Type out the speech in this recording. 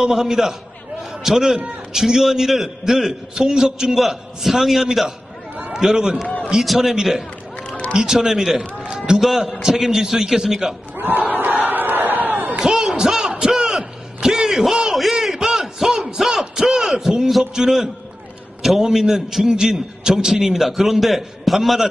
어마어마합니다. 저는 중요한 일을 늘 송석준과 상의합니다. 여러분, 이천의 미래, 이천의 미래 누가 책임질 수 있겠습니까? 송석준! 기호 2번 송석준! 송석준은 경험 있는 중진 정치인입니다. 그런데 밤마다